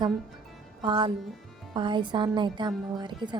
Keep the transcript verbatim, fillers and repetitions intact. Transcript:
పాలు, పాయసాన్ని అయితే అమ్మవారికి.